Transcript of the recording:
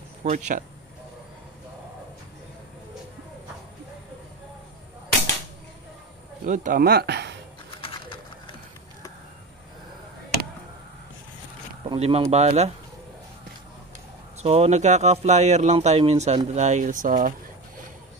Fourth shot. Good, tama. Panglimang bala. So nagkaka-flyer lang tayo minsan dahil sa